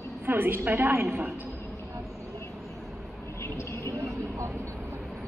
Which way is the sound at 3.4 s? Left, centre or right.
Left.